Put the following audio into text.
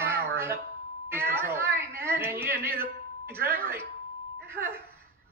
Hour. Lose control. Sorry, man. Man, you didn't need the drag race.